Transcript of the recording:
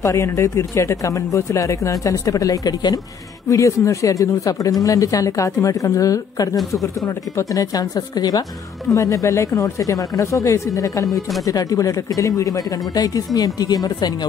പറയാനുണ്ടെങ്കിൽ തീർച്ചയായിട്ടും കമന്റ് ബോക്സിൽ അറിയിക്കുന്ന. ചാനൽ ഇഷ്ടപ്പെട്ട ലൈക്ക് അടിക്കാനും വീഡിയോസ് ഒന്ന് ഷെയർ ചെയ്ത് സപ്പോർട്ട്. നിങ്ങൾ എന്റെ ചാനൽ ആദ്യമായിട്ട് കടന്ന സുഹൃത്തുക്കളുണ്ടെങ്കിൽ ഇപ്പോൾ തന്നെ ചാനൽ സബ്സ്ക്രൈബ് ചെയ്യുക, പിന്നെ bell icon all set ചെയ്യാൻ മറക്കണ്ട. സോ ഗൈസ്, ഇതിനേക്കാളും മികച്ച മറ്റൊരു അടിപൊളിയായിട്ട് കിടിലൻ വീഡിയോ ആയിട്ട് കണ്ടുമുട്ടാം. It is me MT Gamer signing out.